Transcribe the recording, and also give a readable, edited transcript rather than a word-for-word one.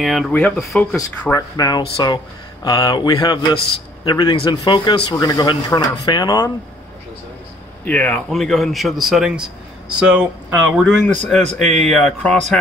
And we have the focus correct now, so we have this, everything's in focus. We're going to go ahead and turn our fan on. Yeah, let me go ahead and show the settings. So we're doing this as a crosshatch.